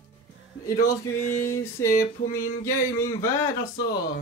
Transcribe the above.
Idag ska vi se på min gamingvärld alltså.